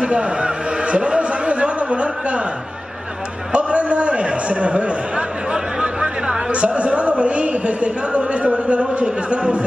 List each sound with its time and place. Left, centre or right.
0.0 s a sound: right
3.5 s a man's voice: right
5.5 s speech: right
6.5 s speech: right